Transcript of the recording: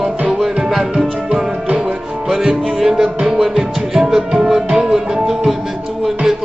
Fluid, and I know you're gonna do it. But if you end up doing it, you end up doing blue and doing it, doing it.